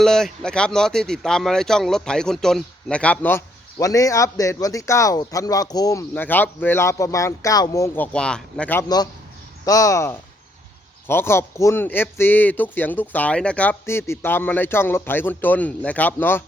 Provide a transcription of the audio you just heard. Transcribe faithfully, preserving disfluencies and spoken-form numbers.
เลยนะครับเนาะที่ติดตามมาในช่องรถไถคนจนนะครับเนาะวันนี้อัปเดตวันที่ เก้า ธันวาคมนะครับ เวลาประมาณ เก้าโมงกว่าๆนะครับเนาะ ก็ ขอขอบคุณ FC ทุกเสียงทุกสายนะครับ ที่ติดตามมาในช่องรถไถคนจนนะครับเนาะ